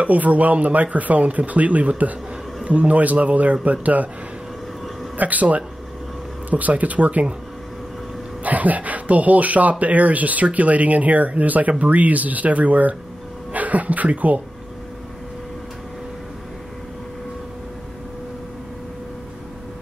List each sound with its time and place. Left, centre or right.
0.0 s speech: right
5.1 s speech: right
8.5 s speech: right